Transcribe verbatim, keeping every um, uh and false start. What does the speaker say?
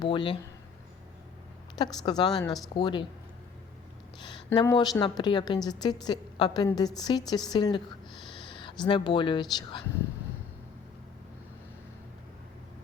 Болі. Так сказали на скорій. Не можна при апендициті, апендициті сильних знеболюючих.